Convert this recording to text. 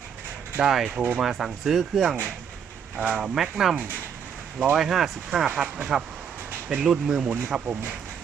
ได้โทรมาสั่งซื้อเครื่อง แมกนัม155 พัดนะครับ เป็นรุ่นมือหมุนครับผม